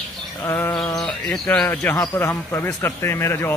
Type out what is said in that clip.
एक जहाँ पर हम प्रवेश करते हैं, मेरा जो।